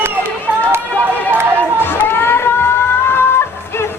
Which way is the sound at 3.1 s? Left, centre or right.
Left.